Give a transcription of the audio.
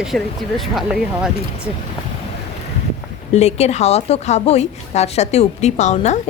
এসে দেখছি বেশ ভালোই হাওয়া দিচ্ছে। লেকের হাওয়া তো খাবোই, তার সাথে উপরি পাওনা।